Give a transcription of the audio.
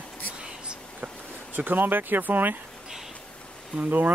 Please. Okay. So come on back here for me. I'm gonna go around.